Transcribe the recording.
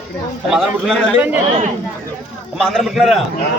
అమ్మ అందరం ముట్టుకున్నారా తల్లి? అమ్మ అందరం ముట్టుకున్నారా?